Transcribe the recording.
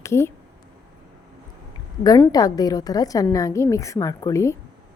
ಗಂಟಾಗದೇ ಇರೋ ಥರ ಚೆನ್ನಾಗಿ ಮಿಕ್ಸ್ ಮಾಡ್ಕೊಳ್ಳಿ.